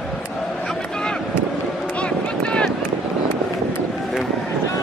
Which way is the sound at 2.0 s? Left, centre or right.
Left.